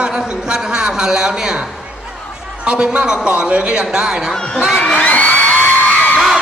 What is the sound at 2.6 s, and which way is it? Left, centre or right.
A man's voice, right.